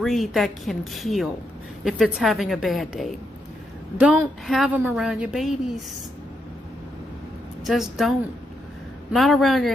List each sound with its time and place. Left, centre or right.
0.0 s a woman's voice: centre
7.6 s a woman's voice: centre